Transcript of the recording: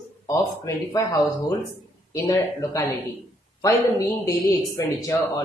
Of 25 households in a locality. Find the mean daily expenditure on.